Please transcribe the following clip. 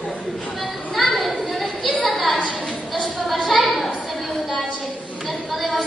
Перед нами нелегкі задачі, тож побажаймо собі удачі. Терпеливо.